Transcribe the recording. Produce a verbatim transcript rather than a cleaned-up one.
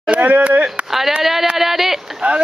Allez, allez, allez, allez, allez, allez, allez.